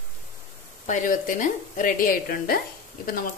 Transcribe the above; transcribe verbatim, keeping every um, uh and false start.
പരുവത്തിന് റെഡി ആയിട്ടുണ്ട്. ഇപ്പം നമുക്ക്.